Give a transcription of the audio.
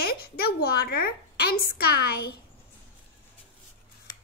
The water and sky.